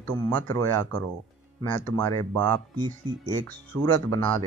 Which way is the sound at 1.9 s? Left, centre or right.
Centre.